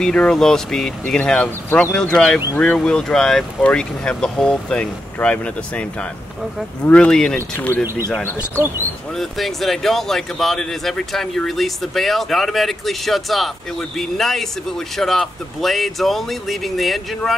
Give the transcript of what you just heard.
Speed or a low speed. You can have front wheel drive, rear wheel drive, or you can have the whole thing driving at the same time. Okay. Really an intuitive design. Let's go. One of the things that I don't like about it is every time you release the bail, it automatically shuts off. It would be nice if it would shut off the blades only, leaving the engine running.